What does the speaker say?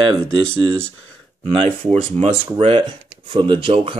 This is Nightforce Muskrat from the Joe.